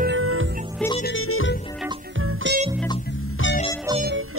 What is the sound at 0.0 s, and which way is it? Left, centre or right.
Music, right.